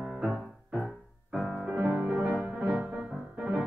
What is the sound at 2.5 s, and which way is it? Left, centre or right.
Music, centre.